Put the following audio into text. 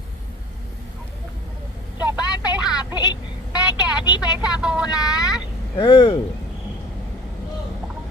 กลับบ้านไปหาพี่แม่แก่ที่เพชรบูรณ์นะ เออ